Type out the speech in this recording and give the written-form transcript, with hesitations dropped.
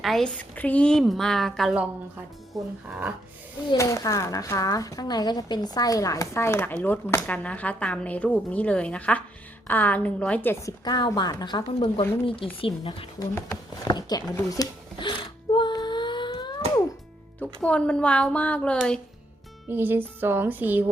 ไอศครีมมาการองค่ะทุกคนค่ะนี่เลยค่ะนะคะ ข้างในก็จะเป็นไส้หลายไส้หลายรสเหมือนกันนะคะ ตามในรูปนี้เลยนะคะ179 บาทนะคะเพิ่นเบิงก่อนไม่มีกี่ชิ้นนะคะทุกคนไหนแกะมาดูสิ ว้าว ทุกคนมันว้าวมากเลย มีกี่ชิ้น2 4